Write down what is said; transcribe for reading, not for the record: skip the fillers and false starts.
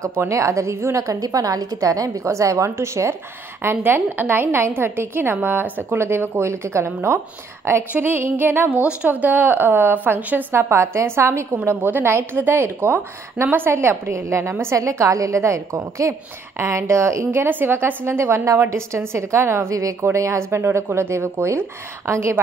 போனேன். அதை ரிவ்யூ நான் கண்டிப்பாக நாளைக்கு தரேன், because I want to share. And then 9, 9:30க்கு நம்ம குலதெய்வ கோயிலுக்கு கிளம்புனோம். Actually இங்கேனா most of the functions நான் பார்த்தேன், சாமி கும்பிடும்போது நைட்டில் தான் இருக்கும். நம்ம சைடில் அப்படி இல்லை, நம்ம சைடில் காலையில் தான் இருக்கும். ஓகே, அண்ட் இங்கேனா சிவகாசிலேருந்து 1 ஹவர் டிஸ்டன்ஸ் இருக்கா நான் விவேக்கோட, என் ஹஸ்பண்டோட குலதெய்வ கோயில் அங்கே.